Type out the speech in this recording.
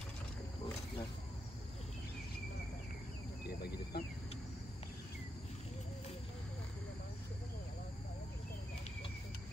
Okey, bagi dia tap.